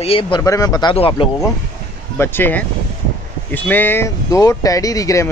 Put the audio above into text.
ये बरबरे मैं बता दूं आप लोगों को, बच्चे हैं इसमें 2 टैडी दिख रहे हैं।